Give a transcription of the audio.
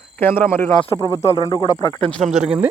కేంద్ర మరియు రాష్ట్ర ప్రభుత్వాలు రెండు కూడా ప్రకటించడం జరిగింది.